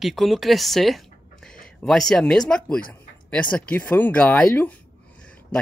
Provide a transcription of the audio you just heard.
Que quando crescer vai ser a mesma coisa. Essa aqui foi um galho.